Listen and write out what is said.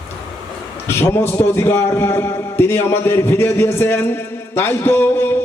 সমস্ত অধিকার তিনি আমাদের ফিরিয়ে দিয়েছেন। তাই তো।